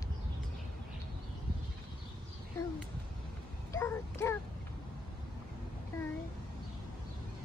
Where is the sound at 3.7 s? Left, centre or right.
Centre.